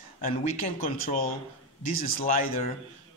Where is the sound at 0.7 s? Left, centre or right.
Left.